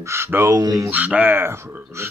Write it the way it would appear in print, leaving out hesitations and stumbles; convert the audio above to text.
Stone Stafford.